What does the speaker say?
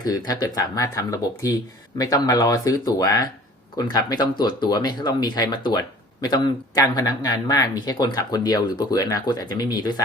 คือถ้าเกิดสามารถทำระบบที่ไม่ต้องมารอซื้อตั๋ว คนขับไม่ต้องตรวจตั๋วไม่ต้องมีใครมาตรวจ ไม่ต้องจ้างพนักงานมากมีแค่คนขับคนเดียวหรือเผื่ออนาคตอาจจะไม่มีด้วยซ้ำ